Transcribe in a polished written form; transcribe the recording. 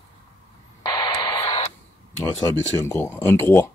Ouais, ça a baissé encore. 1,3.